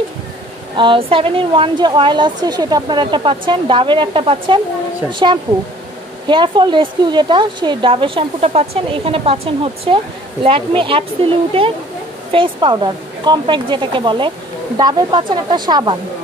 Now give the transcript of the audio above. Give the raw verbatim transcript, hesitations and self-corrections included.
Seven in one যে oil আছে সেটা আপনারা একটা পাচ্ছেন, ডাভের একটা পাচ্ছেন shampoo, hair fall rescue যেটা, সেই ডাভের শ্যাম্পুটা পাচ্ছেন। এখানে পাচ্ছেন হচ্ছে ল্যাকমি অ্যাবসলিউটের face powder, compact যেটাকে বলে। ডাবের পাচ্ছেন একটা সাবান।